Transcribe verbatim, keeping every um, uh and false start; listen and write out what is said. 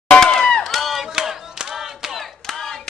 Encore! Encore!